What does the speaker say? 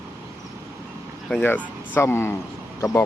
น่าจะซ่อมกระบอก